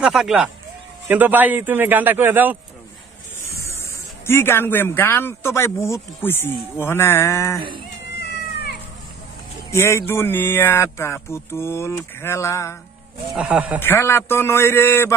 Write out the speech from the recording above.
পাগলা, কিন্তু ভাই তুমি গানটা কয়ে দাও। কি গান কইম? গান তো ভাই বহুত কইছি ওখানে। এই দুনিয়াটা পুতুল খেলা, খেলা তো নয় রে।